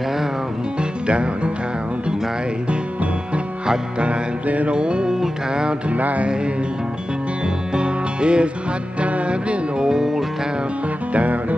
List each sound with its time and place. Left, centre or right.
0.7 s music: right
4.6 s music: right
5.9 s music: right
7.7 s music: right
9.8 s music: right